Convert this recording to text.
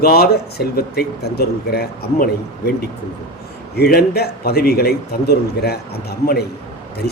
செல்வத்தை தந்தருள்கிற அம்மனை வேண்டிக் கொள்வோம். இழந்த பதவிகளை தந்தருள்கிற அந்த அம்மனை.